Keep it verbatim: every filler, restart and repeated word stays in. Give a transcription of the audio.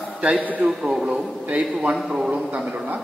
Type two പ്രോബ്ലവും type one പ്രോബ്ലവും തമ്മിലുള്ള.